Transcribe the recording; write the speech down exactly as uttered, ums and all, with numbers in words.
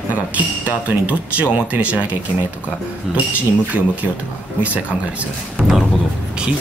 だから切った後にどっちを表にしなきゃいけないとか、うん、どっちに向きを向けようとか、もう一切考える必要ない。なるほど。聞い